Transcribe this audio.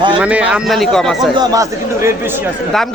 মানে আমদানি কম আছে। মাছ কিন্তু রেট বেশি আছে। দাম।